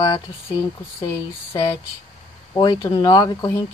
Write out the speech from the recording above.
4, 5, 6, 7, 8, 9 correntinhas.